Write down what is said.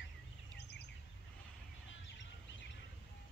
(no speech)